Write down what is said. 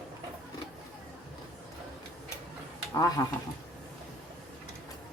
आ हा हा हा.